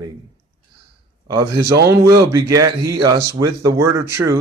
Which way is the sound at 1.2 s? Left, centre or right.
Centre.